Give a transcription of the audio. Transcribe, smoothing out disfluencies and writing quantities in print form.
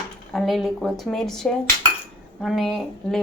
આ લીલી કોથમીર છે અને.